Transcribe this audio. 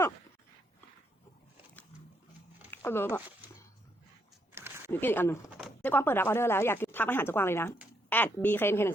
ก็ love อ่ะ เดี๋ยวกินอีกอันหนึ่งเจ๊กวางเปิดรับออเดอร์แล้วอยากทักไปหาเจ๊กวางเลยนะ @bknk